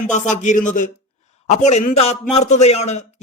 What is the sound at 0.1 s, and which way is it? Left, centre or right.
Speech, left.